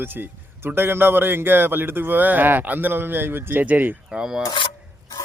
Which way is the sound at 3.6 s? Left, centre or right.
Right.